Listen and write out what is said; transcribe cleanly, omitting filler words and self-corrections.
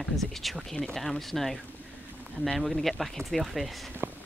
Because it's chucking it down with snow. And then we're going to get back into the office.